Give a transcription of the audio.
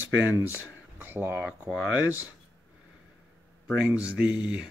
Spins clockwise, brings the